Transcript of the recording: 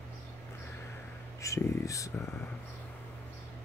She's